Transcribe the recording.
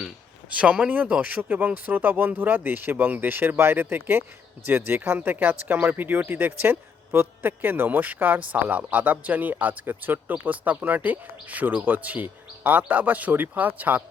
সম্মানীয় দর্শক এবং শ্রোতা বন্ধুরা, দেশ এবং দেশের বাইরে থেকে যে যেখান থেকে আজকে আমার ভিডিওটি দেখছেন প্রত্যেককে নমস্কার, সালাম, আদাব জানিয়ে আজকের ছোট্ট উপস্থাপনাটি শুরু করছি। আতা বা শরীফা ছাত্র।